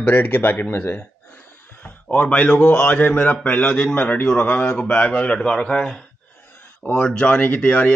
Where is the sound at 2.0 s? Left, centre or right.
Centre.